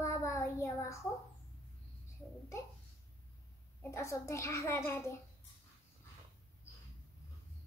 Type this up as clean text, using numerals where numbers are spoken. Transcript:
Ahí abajo. Se hunde. Estas son de las arañas.